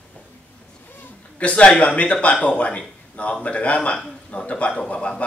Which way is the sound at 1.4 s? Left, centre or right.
Left.